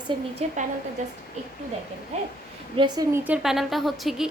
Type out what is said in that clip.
ড্রেসের নিচের প্যানেলটা জাস্ট একটু দেখেন, হ্যাঁ, ড্রেসের নিচের প্যানেলটা হচ্ছে কি।